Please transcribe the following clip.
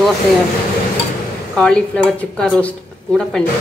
Dosa, cauliflower chukka roast கூட பண்ணி.